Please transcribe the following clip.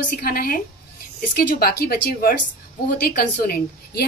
सिखाना है। इसके जो बाकी बचे वर्ड्स वो होते हैं कंसोनेंट। ये।